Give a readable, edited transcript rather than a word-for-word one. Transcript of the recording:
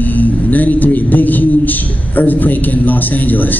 93, big, huge earthquake in Los Angeles.